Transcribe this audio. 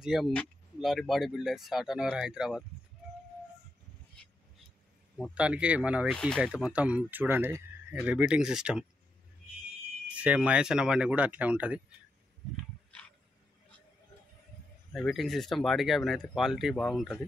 GM lorry body builders, Autonagar, Hyderabad. మొత్తానికి మన వెహికల్కి అయితే మొత్తం చూడండి, రిబీటింగ్ సిస్టమ్ సేమ్ మహేష్ అన్న బండి కూడా అట్లే ఉంటుంది. రిబీటింగ్ system, body cabin అయితే క్వాలిటీ బాగుంటుంది.